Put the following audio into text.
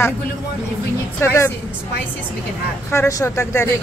Regular one. If we need spices, we can add. Хорошо, тогда.